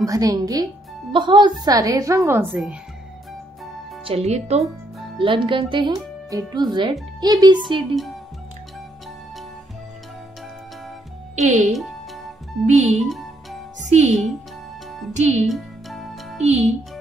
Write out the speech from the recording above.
भरेंगे बहुत सारे रंगों से। चलिए तो लर्न करते हैं A to Z ABCD। A B C D E।